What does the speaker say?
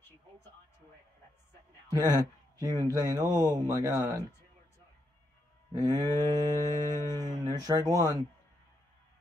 She holds on to it for that second out. Yeah, she even saying, oh my God. And there's strike one.